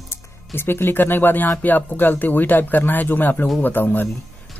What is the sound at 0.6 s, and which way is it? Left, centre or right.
Speech, left.